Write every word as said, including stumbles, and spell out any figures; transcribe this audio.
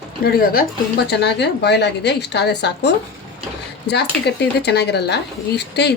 ನೋಡಿ, ಇವಾಗ ತುಂಬ ಚೆನ್ನಾಗಿ ಬಾಯ್ಲ್ ಆಗಿದೆ. ಇಷ್ಟಾದರೆ ಸಾಕು. ಜಾಸ್ತಿ ಗಟ್ಟಿ ಇದ್ದರೆ ಚೆನ್ನಾಗಿರಲ್ಲ. ಇಷ್ಟೇ.